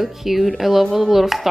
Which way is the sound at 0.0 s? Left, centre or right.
Centre.